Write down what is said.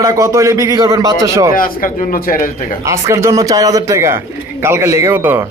কত হইলে বিক্রি করবেন বাচ্চা সহ? আজকের জন্য 4000 টাকা। আজকের জন্য 4000 টাকা। কালকে লেগে কত?